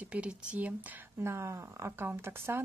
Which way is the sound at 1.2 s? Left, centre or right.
Right.